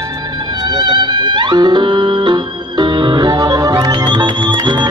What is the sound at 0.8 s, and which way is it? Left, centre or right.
Music, right.